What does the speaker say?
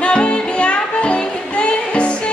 Now, baby, I believe this.